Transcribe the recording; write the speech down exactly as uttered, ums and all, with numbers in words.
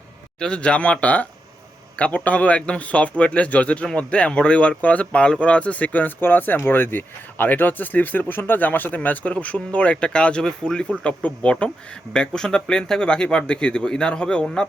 এটা হচ্ছে জামাটা, কাপড়টা হবে একদম সফট ওয়েটলেস জর্জেটের মধ্যে, এমব্রয়ডারি ওয়ার্ক করা আছে, পার্ল করা আছে, সিকোয়েন্স করা আছে এমব্রয়ডারি দিয়ে। আর এটা হচ্ছে স্লিভসের পোর্শনটা, জামার সাথে ম্যাচ করে খুব সুন্দর একটা কাজ হবে, fully full top to bottom. Back পোর্শনটা প্লেন থাকবে, বাকি পার্ট দেখিয়ে দেবো। ইনার হবে ওড়না।